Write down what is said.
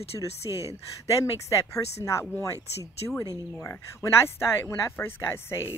Of sin, that makes that person not want to do it anymore. When I first got saved,